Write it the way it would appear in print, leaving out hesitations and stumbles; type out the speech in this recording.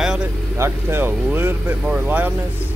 It, I can tell a little bit more loudness.